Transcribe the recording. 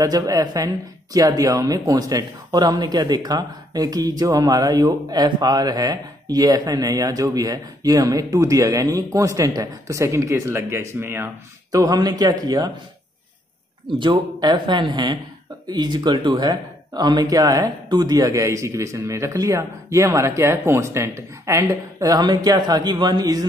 जब fn क्या दिया हमें कांस्टेंट, और हमने क्या देखा कि जो हमारा यो FR है, ये fn है या जो भी है, ये हमें 2 दिया गया, यानी ये कांस्टेंट है, तो सेकंड केस लग गया इसमें यहाँ। तो हमने क्या किया, जो fn है is equal to है, हमें क्या है 2 दिया गया, इस इक्वेशन में रख लिया, ये हमारा क्या है कांस्टेंट। एंड हमें क्या था कि 1 is